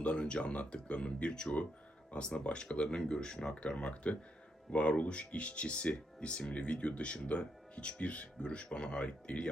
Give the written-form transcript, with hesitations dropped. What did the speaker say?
Bundan önce anlattıklarımın birçoğu aslında başkalarının görüşünü aktarmaktı. Varoluş İşçisi isimli video dışında hiçbir görüş bana ait değil.